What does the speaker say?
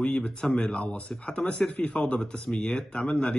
بتسمي العواصف، حتى ما يصير في فوضى بالتسميات عملنا.